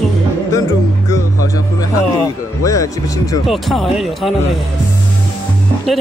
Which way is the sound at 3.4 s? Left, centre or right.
Centre.